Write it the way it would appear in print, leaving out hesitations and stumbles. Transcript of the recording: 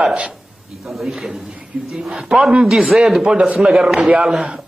Étant donné qu'il y a des difficultés, Pode-me dizer, depois da Segunda Guerra Mundial,